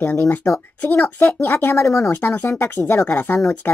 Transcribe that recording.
読んでみますと、次のせに当てはまるものを下の選択肢0から3のうちか